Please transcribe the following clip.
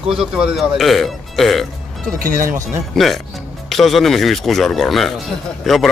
工場ってわけではないですけど、ちょっと気になりますね。ねえ、北さんにも秘密工場あるからね。やっぱり。